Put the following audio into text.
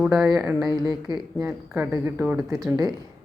ചൂടായ എണ്ണയിലേക്ക് ഞാൻ കടുകിട്ട് കൊടുത്തിട്ടുണ്ട്.